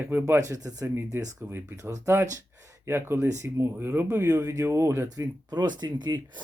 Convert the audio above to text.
Як ви бачите, це мій дисковий підгортач. Я колись йому робив його відеоогляд, він простенький.